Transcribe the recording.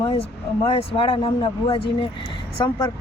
મહેશ વાળા નામના ભુવાજીને સંપર્ક.